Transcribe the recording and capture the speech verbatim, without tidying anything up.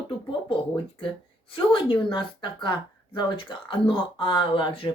По погодьки. Сьогодні у нас така залочка, ну, але вже.